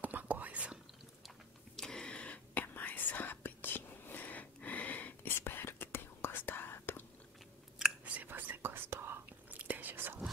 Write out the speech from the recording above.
Alguma coisa. É mais rapidinho. Espero que tenham gostado. Se você gostou, deixa o seu like.